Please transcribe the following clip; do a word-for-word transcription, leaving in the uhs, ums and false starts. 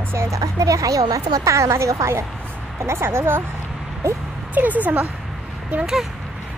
仙人掌啊，那边还有吗？这么大的吗？这个花园？本来想着说，哎，这个是什么？你们看。